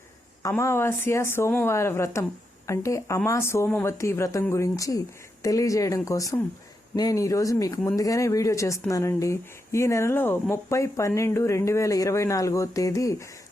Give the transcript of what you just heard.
అమావాస్య సోమవార వ్రతం అంటే అమా సోమవతి వ్రతం గురించి తెలియజేయడం కోసం నేను ఈరోజు మీకు ముందుగానే వీడియో చేస్తున్నానండి. ఈ నెలలో 30/12/2024 తేదీ.